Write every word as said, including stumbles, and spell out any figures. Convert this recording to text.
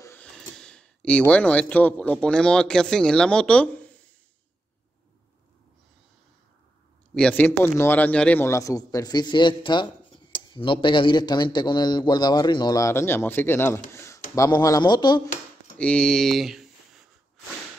Y bueno, esto lo ponemos aquí así en la moto. Y así pues no arañaremos la superficie esta. No pega directamente con el guardabarro y no la arañamos. Así que nada, vamos a la moto y...